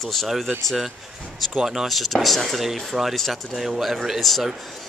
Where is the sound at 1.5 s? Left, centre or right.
Centre.